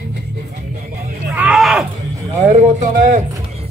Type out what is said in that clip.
Ja ergutame.